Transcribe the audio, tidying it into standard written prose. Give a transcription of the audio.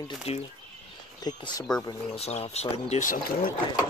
To take the Suburban wheels off so I can do something with it.